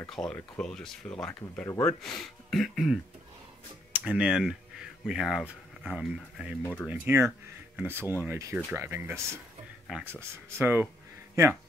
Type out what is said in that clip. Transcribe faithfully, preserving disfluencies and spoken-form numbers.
I call it a quill just for the lack of a better word. And then we have um, a motor in here and a solenoid here driving this axis. So yeah.